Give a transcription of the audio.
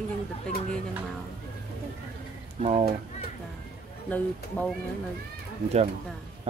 យើងទៅទិញគេចឹងមក មក ចានៅត្បូងហ្នឹងនៅ អញ្ចឹង ចា។